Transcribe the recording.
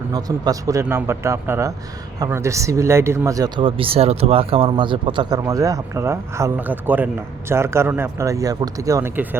নতুন পাসপোর্টের নাম্বারটা আপনারা আপনাদের সিভিল আইডির মাঝে অথবা ভিসার অথবা আকামার মাঝে, পতাকার মাঝে আপনারা হালনাগাদ করেন না, যার কারণে আপনারা এয়ারপোর্ট থেকে অনেকে ফেরত।